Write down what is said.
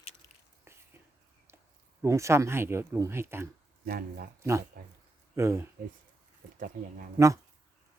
ลุงซ่อมให้เดี๋ยวลุงให้ตังค์ นั่นละ เนาะ จัดไป เออ ผมจัดให้อย่างงาม เนาะ